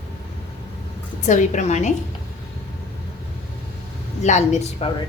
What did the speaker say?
चवीप्रमाणे लाल मिरची पावडर.